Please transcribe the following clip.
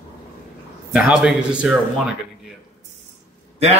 Now, how big is this arowana going to get?